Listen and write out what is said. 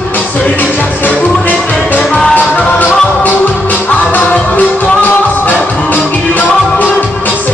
Să ghicească bune fete, norocul, a dat cu toți pe ghilocul.